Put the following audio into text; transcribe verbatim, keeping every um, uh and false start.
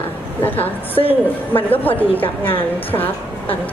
นะคะซึ่งมันก็พอดีกับงานคราฟต์ต่าง